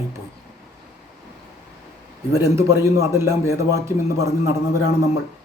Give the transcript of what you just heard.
പോയി. ഇവരെന്തു പറയുന്നു അതെല്ലാം വേദവാക്യമെന്ന് പറഞ്ഞ് നടന്നവരാണ് നമ്മൾ.